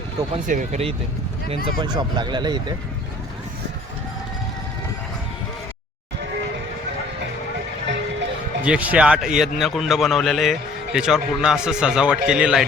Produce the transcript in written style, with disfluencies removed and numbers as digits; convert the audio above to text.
तो पण सेवेकरी इथे, त्यांचं पण शॉप लागलेलं आहे इथे. जे 108 यज्ञकुंड बनवलेलं आहे, त्याच्यावर पूर्ण असं सजावट केली, लाईट.